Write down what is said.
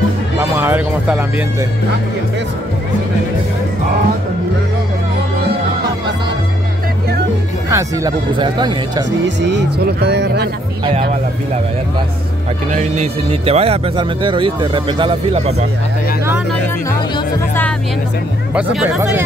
Vamos a ver cómo está el ambiente. Ah, sí, las pupusas ya están hechas. Sí, sí, solo está de agarrar. Allá va la fila, allá atrás. Aquí no hay ni te vayas a pensar meter, oíste, respetar la fila, papá. No, no, yo no, yo solo estaba viendo. Pase, pues, pase.